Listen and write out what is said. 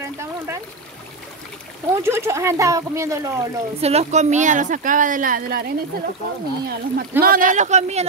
Rentamos un rancho. Un chucho andaba comiendo los... Se los comía, los sacaba de la arena y se los comía. Los mataba. No, no los comía.